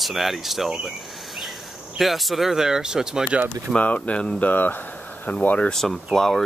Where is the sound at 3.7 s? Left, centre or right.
Left.